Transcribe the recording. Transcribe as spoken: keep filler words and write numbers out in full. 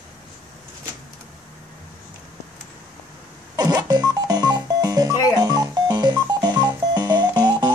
There you go.